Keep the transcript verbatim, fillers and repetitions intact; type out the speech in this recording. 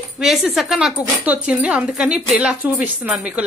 వేసేసాక నాకు గుర్తొచ్చింది, అందుకని ఇప్పుడు ఇలా చూపిస్తున్నాను మీకు.